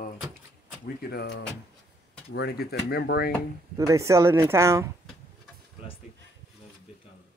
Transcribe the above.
We could run and get that membrane. Do they sell it in town? Plastic.